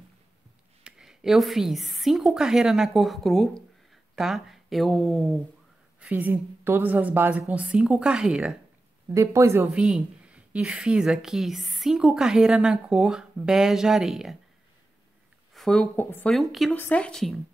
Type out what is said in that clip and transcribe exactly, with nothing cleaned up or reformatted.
Eu fiz cinco carreiras na cor cru, tá? Eu fiz em todas as bases com cinco carreiras. Depois eu vim e fiz aqui cinco carreiras na cor bege areia. Foi o, foi um quilo certinho.